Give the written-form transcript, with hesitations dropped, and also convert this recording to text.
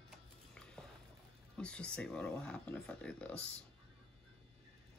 Let's just see what will happen if I do this.